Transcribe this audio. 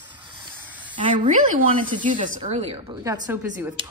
And I really wanted to do this earlier, but we got so busy with